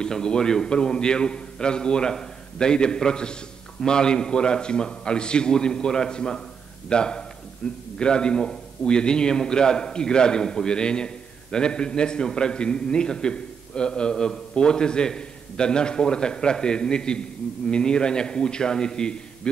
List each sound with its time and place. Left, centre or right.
0.0 s a man's voice: centre